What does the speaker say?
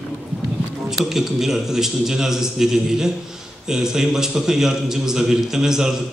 Çok yakın bir arkadaşının cenazesi nedeniyle Sayın Başbakan Yardımcımızla birlikte mezarlık.